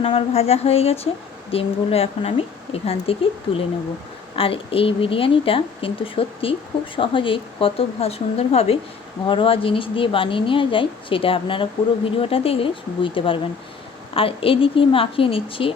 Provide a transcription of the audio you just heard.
আমার ভাজা হয়ে গেছে, ডিমগুলো এখন আমি এখান থেকে তুলে নেব। আর এই বিরিয়ানিটা কিন্তু সত্যি খুব সহজেই কত সুন্দরভাবে ঘরোয়া জিনিস দিয়ে বানিয়ে নেওয়া যায়, সেটা আপনারা পুরো ভিডিওটা দেখলে বুঝতে পারবেন। আর এদিকে মাখিয়ে নিচ্ছি।